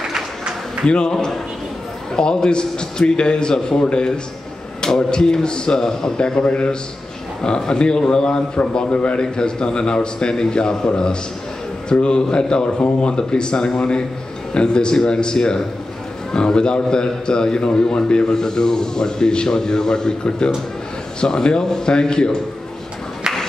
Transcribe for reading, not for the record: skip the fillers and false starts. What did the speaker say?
You know, all these 3 days or 4 days, our teams of decorators, Anil Relan from Bombay Wedding has done an outstanding job for us through at our home on the pre-ceremony and this events here. Without that, you know, we won't be able to do what we showed you, what we could do. So Anil, thank you.